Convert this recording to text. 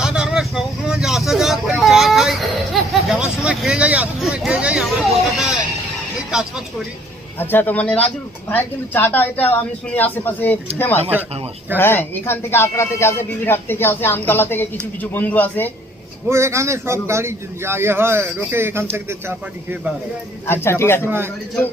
আমরা সবসময় যে আসা যাওয়া করি, চা খাই, যাওয়ার সময় খেয়ে যাই, আসার সময় খেয়ে যাই। আমরা কলকাতায় এই কাজ ফাজ করি। আচ্ছা, তো মানে রাজু ভাই কিন্তু চাটা এটা আমি শুনি আশেপাশে ফেমাস। হ্যাঁ, এখান থেকে আকড়া থেকে আসে, বিবিরহাট থেকে আসে, আমতলা থেকে কিছু কিছু বন্ধু আসে। ও এখানে সব গাড়ি যা ইয়ে হয় লোকে এখান থেকে চা পানি খেয়ে বার হয়। আচ্ছা, ঠিক আছে। তো।